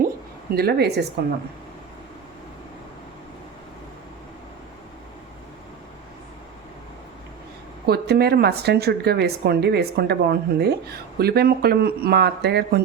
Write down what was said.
ఇందులో వేసేసుకుందాం. కొత్తిమీర మస్ట్ అండ్ షుడ్గా వేసుకోండి, వేసుకుంటే బాగుంటుంది. ఉల్లిపాయ ముక్కలు మా అత్తయ్య గారు